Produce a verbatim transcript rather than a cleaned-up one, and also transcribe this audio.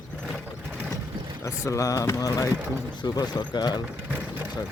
আসসালামু আলাইকুম, শুভ সকাল।